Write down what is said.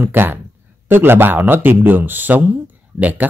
Cản, tức là bảo nó tìm đường sống để các.